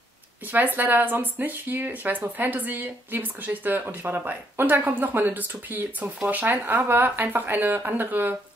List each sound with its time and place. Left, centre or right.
0.5 s speech: right